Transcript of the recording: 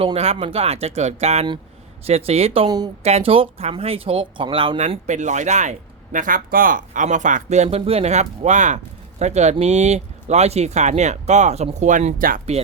ลงนะครับ มันก็อาจจะเกิดการเสียดสีตรงแกนโช้คทำให้โช้คของเรานั้นเป็นรอยได้นะครับ ก็เอามาฝากเตือนเพื่อนๆนะครับ ว่าถ้าเกิดมีรอยฉีกขาดเนี่ยก็สมควรจะเปลี่ยน